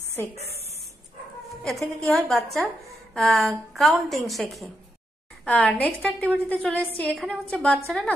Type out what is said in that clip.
6। এ থেকে কি হয়, বাচ্চা কাউন্টিং শেখে। আর নেক্সট অ্যাক্টিভিটিতে চলে এসেছি। এখানে হচ্ছে বাচ্চারা না